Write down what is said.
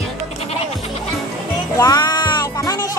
Yes, amo na siya.